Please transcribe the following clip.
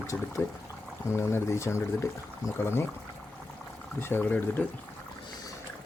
എടുത്ത് അങ്ങനെ എടുത്ത് ഈ ചണ്ടെടുത്തിട്ട് ഒന്ന് കളഞ്ഞ് ഒരു ശകലം എടുത്തിട്ട്.